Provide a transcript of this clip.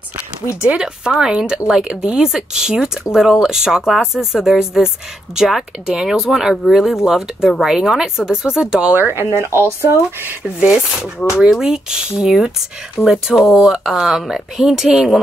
We did find like these cute little shot glasses. So there's this Jack Daniels one. I really loved the writing on it. So this was $1. And then also this really cute little painting. Well,